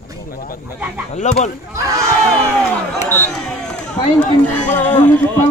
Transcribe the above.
நல்ல பால்.